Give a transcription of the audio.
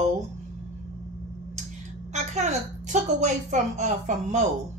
I kind of took away from Mo.